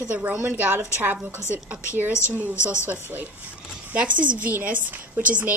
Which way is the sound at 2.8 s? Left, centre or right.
Right.